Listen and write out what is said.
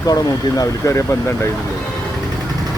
അവിടെ നോക്കി അവർക്ക് അറിയപ്പോൾ എന്താ ഉണ്ടായിരുന്നുള്ളത്.